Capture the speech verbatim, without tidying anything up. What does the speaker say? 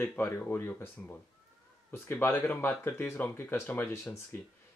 देख पा रहे हो ओरियो का सिंबल। उसके बाद अगर हम बात करते हैं इस रोम की कस्टमाइजेशंस की।